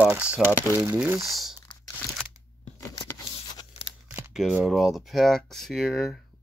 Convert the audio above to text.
Box topper in these. Get out all the packs here.